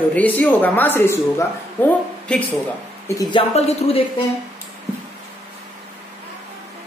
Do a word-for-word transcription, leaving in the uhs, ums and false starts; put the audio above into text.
Ratio होगा, mass ratio होगा, वो फिक्स होगा। एक एग्जांपल के थ्रू देखते हैं।